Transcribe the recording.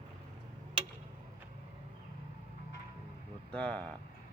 โบต้า